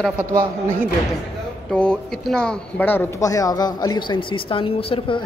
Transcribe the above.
फतवा नहीं देते। तो इतना बड़ा रुतबा है आगा अली हुसैन सीस्तानी, वो सिर्फ